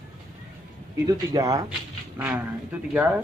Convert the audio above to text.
Itu tiga. Nah, itu tiga.